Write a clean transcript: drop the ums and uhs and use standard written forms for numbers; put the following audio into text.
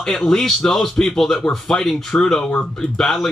At least those people that were fighting Trudeau were battling.